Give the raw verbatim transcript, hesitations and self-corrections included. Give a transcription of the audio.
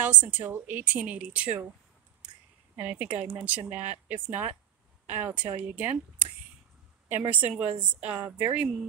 House until eighteen eighty-two, and I think I mentioned that. If not, I'll tell you again. Emerson was uh, very